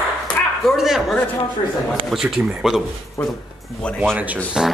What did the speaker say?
Go to them. We're going to talk for a second. What's your team name? We're the One Inchers.